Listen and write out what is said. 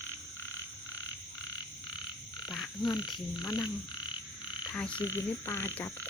ปะเฮือนถิ่มมานั่งถ่ายคลิปอยู่ในป่าจับ